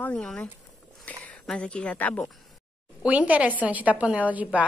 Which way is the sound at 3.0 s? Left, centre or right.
Right.